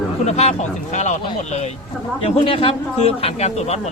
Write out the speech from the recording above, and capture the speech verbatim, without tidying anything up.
คุณภาพของสินค้าเราทั้งหมดเลย อย่างพวกเนี้ยครับคือผ่านการตรวจวัดหมด